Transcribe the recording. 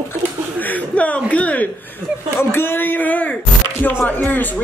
No, I'm good. I'm good. Ain't even hurt. Yo, my ears.